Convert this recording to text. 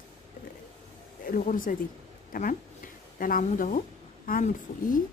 الغرزة دي. تمام، ده العمود اهو، هعمل فوقيه.